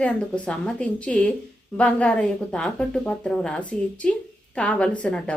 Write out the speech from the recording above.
అందుకు సమ్మతించి బంగారయ్యకు తాకట్టు పత్రం రాసి ఇచ్చి కావలసిన